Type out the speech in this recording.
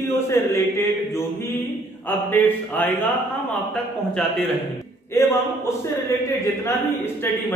से रिलेटेड जो भी अपडेट्स आएगा हम आप तक पहुंचाते रहेंगे एवं उससे रिलेटेड जितना भी स्टडी।